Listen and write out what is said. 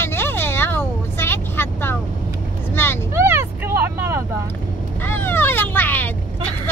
إيه هاو ساعة حطاو زماني. راسك الله عمرها دار. يلا عاد.